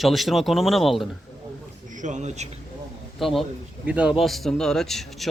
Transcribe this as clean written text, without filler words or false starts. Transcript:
Çalıştırma konumuna mı aldın? Şu an açık. Tamam. Bir daha bastığında araç